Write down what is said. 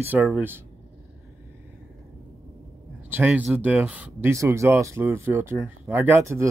Service. Changed the DEF, diesel exhaust fluid filter. I got to the